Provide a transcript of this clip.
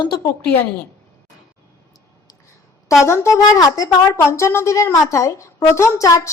প্রক্রিয়া নিয়ে। তদন্তভার হাতে পাওয়ার 55 দিনের মাথায় প্রথম চার্জ।